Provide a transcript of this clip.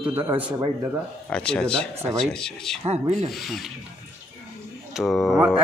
সেবাইত দাদা। আচ্ছা, আচ্ছা, সেবাইত। আচ্ছা, আচ্ছা। হ্যাঁ, বুঝলেন? হ্যাঁ। তো।